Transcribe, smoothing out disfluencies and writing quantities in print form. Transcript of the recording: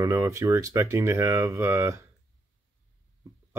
Don't know if you were expecting to have